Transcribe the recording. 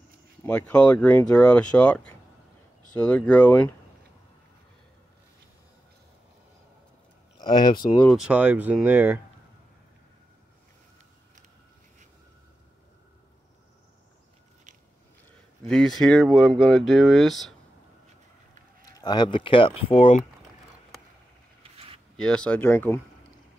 My collard greens are out of shock, so they're growing. I have some little chives in there. These here, what I'm going to do is, I have the caps for them. Yes, I drink them.